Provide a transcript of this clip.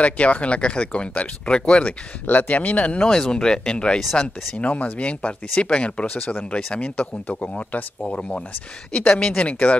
Aquí abajo en la caja de comentarios. Recuerden, la tiamina no es un enraizante, sino más bien participa en el proceso de enraizamiento junto con otras hormonas. Y también tienen que dar